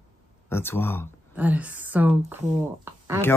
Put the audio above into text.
That's wild. That is so cool.